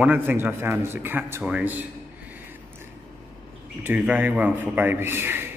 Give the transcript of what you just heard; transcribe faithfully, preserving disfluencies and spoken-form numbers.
One of the things I found is that cat toys do very well for babies.